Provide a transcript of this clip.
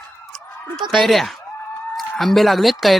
कैऱ्या, आंबे लागलेत, कैऱ्या.